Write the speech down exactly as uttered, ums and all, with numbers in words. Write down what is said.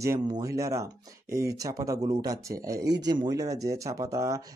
যে মহিলারা এই চা পাতাগুলো উঠাচ্ছে, এই যে মহিলারা যে চা পাতা।